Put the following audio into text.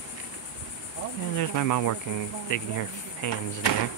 And there's my mom working, digging her hands in there.